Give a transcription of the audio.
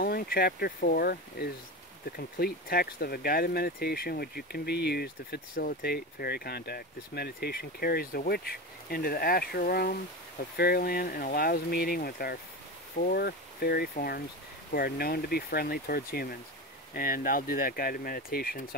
Following chapter 4 is the complete text of a guided meditation which can be used to facilitate fairy contact. This meditation carries the witch into the astral realm of fairyland and allows meeting with our four fairy forms who are known to be friendly towards humans. And I'll do that guided meditation.